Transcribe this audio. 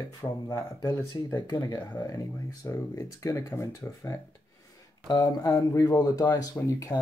From that ability, they're going to get hurt anyway, so it's going to come into effect. And re-roll the dice when you can.